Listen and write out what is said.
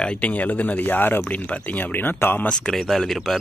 Writing எழுதுனது யார் அப்படின்னு பார்த்தீங்க அப்படின்னா தாமஸ் கிரே தான் எழுதியிருப்பார்.